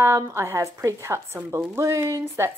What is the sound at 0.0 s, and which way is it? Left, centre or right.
A woman's voice, right.